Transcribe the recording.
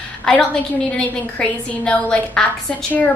I don't think you need anything crazy, no like accent chair.